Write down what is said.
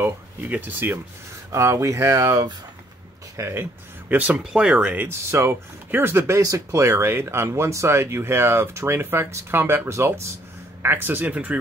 You get to see them. We have some player aids. So here's the basic player aid. On one side you have terrain effects, combat results, Axis infantry.